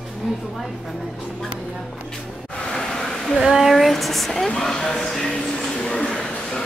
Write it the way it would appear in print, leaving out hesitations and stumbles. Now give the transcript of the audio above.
Move away from it. Little area to sit in.